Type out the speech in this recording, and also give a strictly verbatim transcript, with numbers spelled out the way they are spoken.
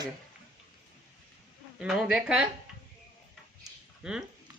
એમાં હું દેખાય? હમ.